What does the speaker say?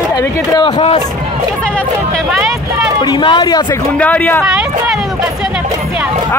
¿De qué trabajás? Yo soy docente, maestra de... Primaria, secundaria. Maestra de educación especial.